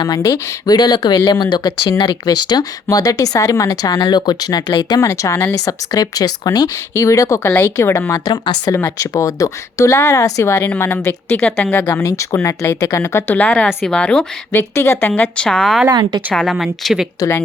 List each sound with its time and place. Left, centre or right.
0.0 s speech: left
5.0 s a woman's voice: left
5.5 s speech: left
6.9 s a woman's voice: left
8.2 s speech: left
9.0 s a woman's voice: left
12.0 s a woman's voice: left
13.3 s a woman's voice: centre
14.5 s a woman's voice: left
15.4 s a woman's voice: centre
17.2 s a woman's voice: left